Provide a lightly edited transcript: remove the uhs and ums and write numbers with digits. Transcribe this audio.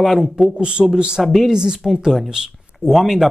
Falar um pouco sobre os saberes espontâneos. O homem da